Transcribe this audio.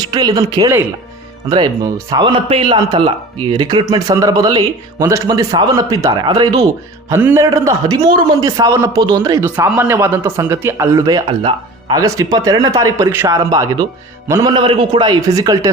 ಹಿಸ್ಟ್ರಿಯಲ್ಲಿ ಇದನ್ನು ಕೇಳೇ ಇಲ್ಲ. ಅಂದರೆ ಸಾವನ್ನಪ್ಪೇ ಇಲ್ಲ ಅಂತಲ್ಲ, ಈ ರಿಕ್ರೂಟ್ಮೆಂಟ್ ಸಂದರ್ಭದಲ್ಲಿ ಒಂದಷ್ಟು ಮಂದಿ ಸಾವನ್ನಪ್ಪಿದ್ದಾರೆ. ಆದರೆ ಇದು 12ರಿಂದ 13 ಮಂದಿ ಸಾವನ್ನಪ್ಪೋದು ಅಂದರೆ ಇದು ಸಾಮಾನ್ಯವಾದಂಥ ಸಂಗತಿ ಅಲ್ವೇ ಅಲ್ಲ. ಆಗಸ್ಟ್ 22ನೇ ತಾರೀಕು ಪರೀಕ್ಷೆ ಆರಂಭ ಆಗಿದ್ದು, ಮೊನ್ನೆವರೆಗೂ ಕೂಡ ಈ ಫಿಸಿಕಲ್ ಟೆಸ್ಟ್.